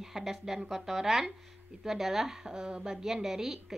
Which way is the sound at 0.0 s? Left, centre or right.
Centre.